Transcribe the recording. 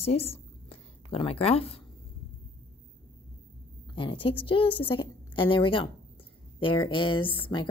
Go to my graph, and it takes just a second, and there we go. There is my